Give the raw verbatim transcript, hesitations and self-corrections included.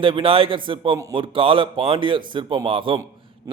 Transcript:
இந்த விநாயகர் சிற்பம் முற்கால பாண்டிய சிற்பமாகும்.